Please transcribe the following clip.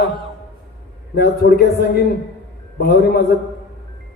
मी आज थोडक्यात सांगेन, भावाने माझं.